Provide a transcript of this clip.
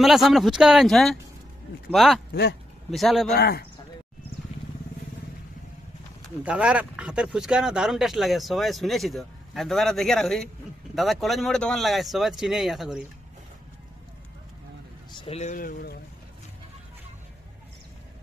মেলার সামনে ফুচকা লাগাইছ? হ্যাঁ, বাহ, বিশাল ব্যাপার। দাদার হাতের ফুচকা না দারুণ টেস্ট লাগে, সবাই শুনেছি তো। আর দাদারা দেখে রাখি, দাদা কলেজ মোড়ে দোকান লাগায়, সবাই চিনে আশা করি।